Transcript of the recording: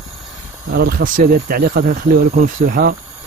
راه الخاصية ديال التعليقات غنخليوها لكم مفتوحة.